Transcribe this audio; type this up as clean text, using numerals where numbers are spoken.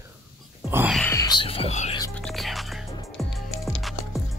Oh, let's see if I hold this, put the camera.